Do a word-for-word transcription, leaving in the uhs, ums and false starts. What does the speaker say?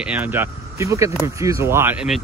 And uh, people get them confused a lot, and they